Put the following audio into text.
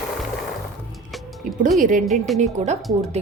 ఇప్పుడు ఈ రెండింటినీ కూడా పూర్తిగా